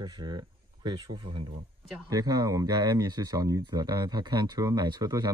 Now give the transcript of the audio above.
确实会舒服很多。别看我们家艾米是小女子，但是她看车买车都想。